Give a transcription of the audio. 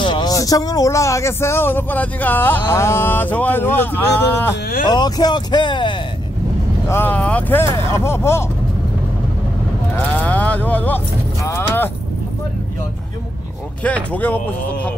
시청률 올라가겠어요, 오늘 꼬라지가. 아, 좋아, 좋아. 아, 오케이, 오케이. 아, 오케이. 엎어, 엎어. 아, 좋아, 좋아. 아. 한 마리, 야, 조개 먹고 있어. 오케이, 조개 먹고 있었어.